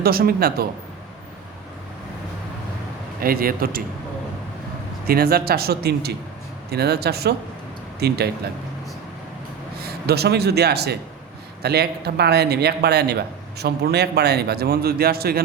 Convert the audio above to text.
দশমিক না তো, এই যে এতটি 3403টি, 3403টা ইট লাগবে। দশমিক যদি আসে তাহলে একটা বাড়ায় নেবে, এক বাড়ায় নেবা, সম্পূর্ণ এক বাড়ায় নেবা। যেমন যদি আসছো এখানে।